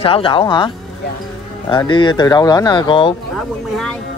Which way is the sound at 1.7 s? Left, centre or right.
Centre.